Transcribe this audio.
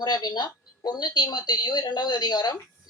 முறை அப்படின்னா 1 தீமோத்தேயு 2வது அதிகாரம்.